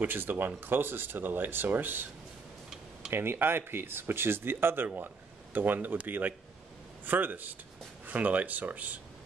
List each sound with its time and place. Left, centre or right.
0.0 s speech: right
3.1 s speech: right